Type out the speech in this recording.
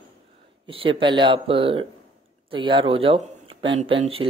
इससे पहले आप तैयार हो जाओ, पेन पेंसिल।